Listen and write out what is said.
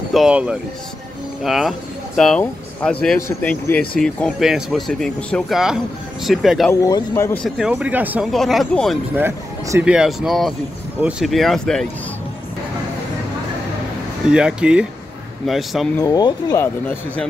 Dólares, tá? Então, às vezes você tem que ver se compensa você vir com o seu carro, se pegar o ônibus, mas você tem a obrigação do horário do ônibus, né? Se vier às 9 ou se vier às 10. E aqui nós estamos no outro lado, nós fizemos.